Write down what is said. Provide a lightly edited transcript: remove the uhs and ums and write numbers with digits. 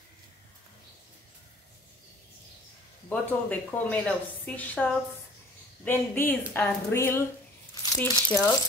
Bottle decor made of seashells. Then these are real seashells.